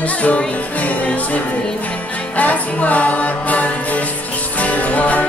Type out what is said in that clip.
So the feelings in me, asking why I just.